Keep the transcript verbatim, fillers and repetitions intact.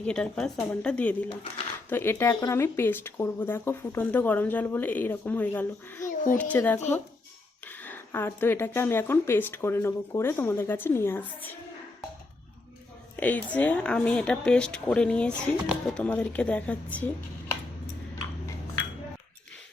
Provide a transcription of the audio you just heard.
গেটার করা সাবানটা দিয়ে দিলাম। তো এটা এখন আমি পেস্ট করব। দেখো ফুটন্ত গরম জল বলে এইরকম হয়ে গেল, ফুটছে দেখো। আর তো এটাকে আমি এখন পেস্ট করে নেবো, করে তোমাদের কাছে নিয়ে আসছি। এই যে আমি এটা পেস্ট করে নিয়েছি, তো তোমাদেরকে দেখাচ্ছি।